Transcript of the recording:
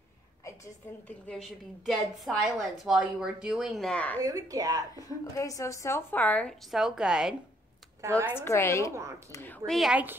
I just didn't think there should be dead silence while you were doing that. Look at the cat. Okay, so far, so good. Looks great. Wonky. Wait, I can't.